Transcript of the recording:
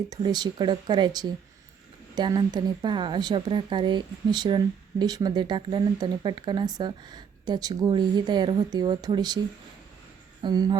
थोडीशी कडक करायची. त्यानंतर पहा, अशा प्रकारे मिश्रण डिशमध्ये टाकल्यानंतर पटकन असं त्याची गोळीही तयार होते व थोडीशी.